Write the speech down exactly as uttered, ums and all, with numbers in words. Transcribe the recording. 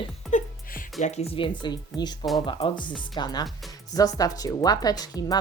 Jak jest więcej niż połowa odzyskana. Zostawcie łapeczki. Mam